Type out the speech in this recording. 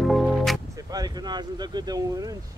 Se pare că nu a ajuns decât de un rând.